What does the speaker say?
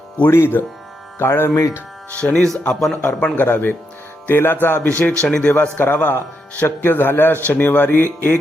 उडीद, काळं मीठ शनीस आपण अर्पण करावे. तेलाचा अभिषेक शनिदेवास करावा. शक्य झाल्यास शनिवारी एक